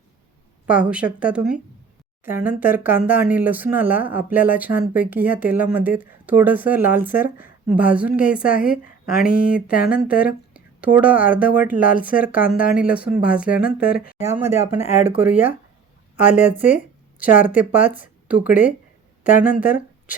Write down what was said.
पाहू शकता तुम्ही. त्यानंतर कांदा आणि लसूणाला आपल्याला छानपैकी ह्या तेलामध्ये थोडंसं लालसर भाजून घ्यायचं आहे आणि त्यानंतर थोडं अर्धवट लालसर कांदा आणि लसूण भाजल्यानंतर यामध्ये आपण ॲड करूया आल्याचे 4 ते 5 तुकडे. त्यानंतर.